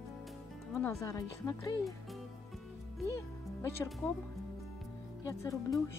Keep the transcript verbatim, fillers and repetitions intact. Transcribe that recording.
Вона зараз їх накриє. І вечірком я це роблю.